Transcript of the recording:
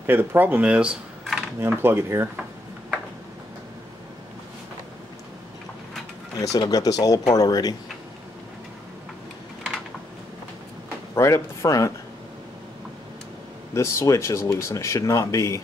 Okay, the problem is, let me unplug it here. Like I said, I've got this all apart already. Right up the front, this switch is loose and it should not be.